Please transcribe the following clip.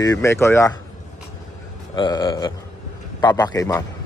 咩居啦？800幾萬。